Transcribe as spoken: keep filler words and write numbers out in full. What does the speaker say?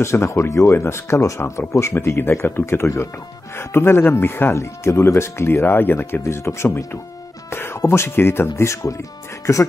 Σε ένα χωριό ένας καλός άνθρωπος με τη γυναίκα του και το γιο του. Τον έλεγαν Μιχάλη και δούλευε σκληρά για να κερδίζει το ψωμί του. Όμως οι καιροί ήταν δύσκολοι και όσο